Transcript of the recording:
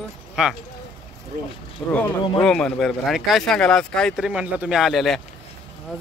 हां, रोमन. बरं बरं. आणि काय सांगाल आज काहीतरी म्हटलं तुम्ही आलेल्या? आज.